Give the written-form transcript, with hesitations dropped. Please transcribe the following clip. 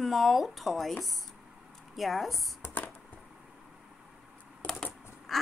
Small toys, yes.